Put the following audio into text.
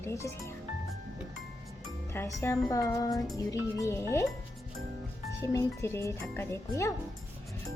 해주세요. 다시 한번 유리 위에 시멘트를 닦아내고요.